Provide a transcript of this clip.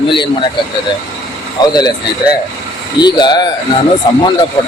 ಮೇಲೆ ಏನು ಮಾಡೋಕ್ಕಾಗ್ತದೆ? ಹೌದಲ್ಲ ಸ್ನೇಹಿತರೆ? ಈಗ ನಾನು ಸಂಬಂಧಪಟ್ಟ.